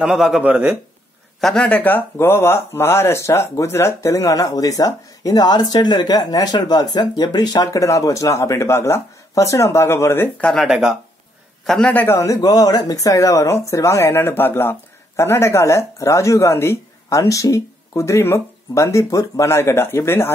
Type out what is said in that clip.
நம்ம பார்க்க போறது கர்நாடகா, கோவா, மகாராஷ்டிரா, குஜராத், தெலுங்கானா, ஒடிசா இந்த 6 ஸ்டேட்ல இருக்க நேஷனல் பார்க்ஸ் எப்படி ஷார்ட்கட் ஞாபகம் வச்சலாம் அப்படின்ட்டு பார்க்கலாம். ஃபர்ஸ்ட் நம்ம பார்க்க போறது கர்நாடகா. கர்நாடகா வந்து கோவாவோட மிக்ஸ் ஆகி தான் வரும். சரி வாங்க என்னன்னு பார்க்கலாம். கர்நாடகால ராஜீவ் காந்தி, அன்ஷி, குத்ரிமுக், பந்திப்பூர், பன்னார்கட்டா இப்படின்னு